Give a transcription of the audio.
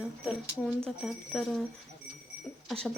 तर होऊन जातात. तर अशा.